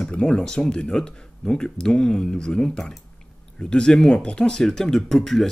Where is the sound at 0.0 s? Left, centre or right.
Centre.